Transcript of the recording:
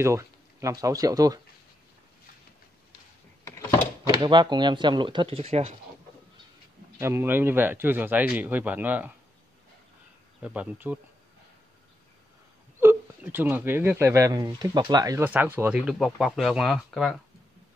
Rồi, 5-6 triệu thôi. Rồi các bác cùng em xem nội thất cho chiếc xe. Em lấy như vậy chưa rửa giấy gì, hơi bẩn quá, hơi bẩn một chút. Nói chung là ghế ghếc này về mình thích bọc lại cho nó sáng sủa thì được bọc bọc được mà các bạn.